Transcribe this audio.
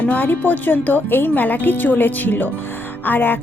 জানুয়ারি পর্যন্ত এই মেলাটি চলেছিল। আর।